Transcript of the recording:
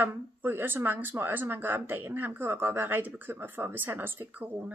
Som ryger så mange smøger, som man gør om dagen. Han kan jo godt være rigtig bekymret for, hvis han også fik corona.